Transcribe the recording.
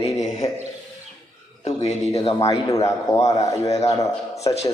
သေးတယ်ဟဲ့။သူကေဒီဒကမာကြီးလို့တာခေါ်ရတာအရွယ်ကတော့18။